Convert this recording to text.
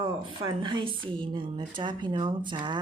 ฟันให้41นะจ๊ะพี่น้องจ๋า